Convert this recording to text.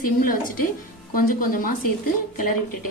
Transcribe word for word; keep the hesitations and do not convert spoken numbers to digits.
சிம்மில் வச்சுட்டு கொஞ்சம் கொஞ்சமாக சேர்த்து கிளறி விட்டுட்டே.